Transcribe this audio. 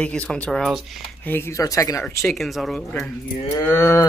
He keeps coming to our house and he keeps attacking our chickens all over there. Yeah.